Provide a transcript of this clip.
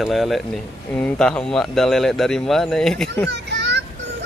Lele nih, entah mak dah lele dari mana ya.